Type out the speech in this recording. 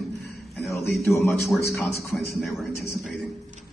And it'll lead to a much worse consequence than they were anticipating.